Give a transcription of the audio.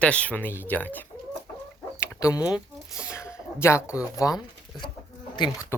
Теж вони їдять. Тому дякую вам, тим, хто.